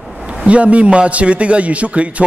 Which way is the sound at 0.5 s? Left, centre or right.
Right.